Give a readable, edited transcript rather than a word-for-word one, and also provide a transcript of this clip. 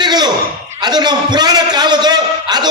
ಅದು ನಮ್ಮ ಪುರಾಣ ಕಾಲದ ಅದು.